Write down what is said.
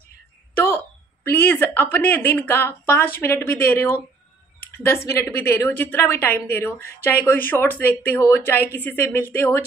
तो प्लीज़ अपने दिन का 5 मिनट भी दे रहे हो, 10 मिनट भी दे रहे हो, जितना भी टाइम दे रहे हो, चाहे कोई शॉर्ट्स देखते हो, चाहे किसी से मिलते हो।